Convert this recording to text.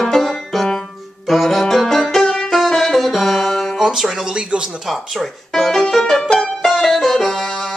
Oh, I'm sorry, no, the lead goes in the top. Sorry.